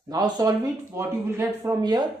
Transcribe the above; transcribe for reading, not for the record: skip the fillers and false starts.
Now solve it. What you will get from here?